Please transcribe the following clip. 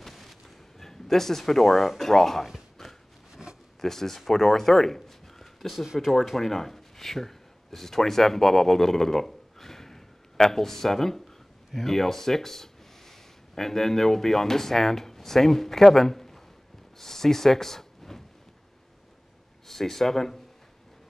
This is Fedora Rawhide. This is Fedora 30. This is Fedora 29. Sure. This is 27, blah, blah, blah, blah, blah, blah. EPEL 7, Yeah. EL6, and then there will be on this hand, same Kevin, C6, C7,